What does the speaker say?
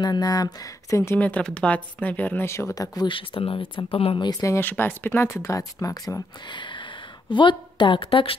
На сантиметров 20, наверное, еще вот так выше становится, по-моему, если я не ошибаюсь, 15-20 максимум. Вот так. Так.